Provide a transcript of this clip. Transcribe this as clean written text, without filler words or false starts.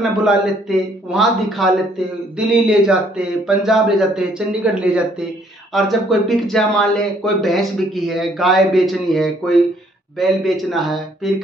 ने बुला लेते, वहाँ दिखा लेते, दिल्ली ले जाते, पंजाब ले जाते, चंडीगढ़ ले जाते। और जब कोई बिक जा, मान ले कोई भैंस बिकी है, गाय बेचनी है, कोई बैल बेचना है, फिर।